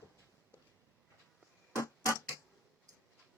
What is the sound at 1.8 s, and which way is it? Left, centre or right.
Clock, left.